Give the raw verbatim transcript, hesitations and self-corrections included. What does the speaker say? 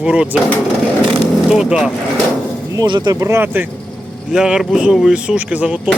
Город заходити, то да, можете брати для гарбузової сушки заготовку.